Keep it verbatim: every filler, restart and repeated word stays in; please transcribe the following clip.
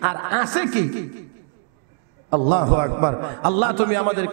আর আছে কি? আল্লাহু আকবার। আল্লাহ তুমি আমাদের।